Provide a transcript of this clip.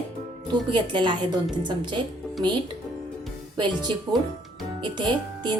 तूप घेतलेलं आहे 2-3 चमचे, मीठ, वेलची पूड, इथे 3.